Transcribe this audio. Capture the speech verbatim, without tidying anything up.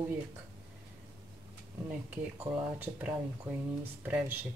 Uvijek neke kolače pravim koji nisu previše.